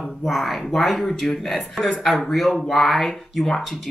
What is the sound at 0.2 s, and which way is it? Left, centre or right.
Speech, centre.